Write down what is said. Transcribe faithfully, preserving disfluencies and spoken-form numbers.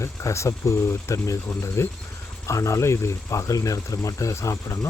கசப்பு தன்மை கொண்டது. ஆனாலும் இது பகல் நேரத்தில் மட்டும் சாப்பிடணும்.